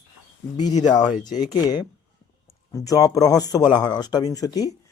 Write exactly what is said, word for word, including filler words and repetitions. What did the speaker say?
বিধি দেওয়া হয়েছে। একে জপ রহস্য বলা হয়, অষ্টাবিংশতি।